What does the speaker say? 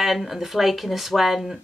and the flakiness went.